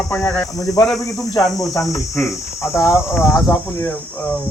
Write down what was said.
आपण ह्या काय म्हणजे बऱ्यापैकी तुमचे अनुभव चांगले. आता आज आपण.